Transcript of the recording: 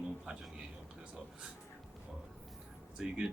과정이에요. 그래서 이게.